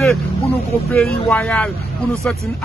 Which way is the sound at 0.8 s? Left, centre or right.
Centre.